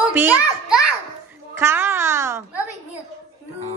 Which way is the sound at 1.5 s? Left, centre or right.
Centre.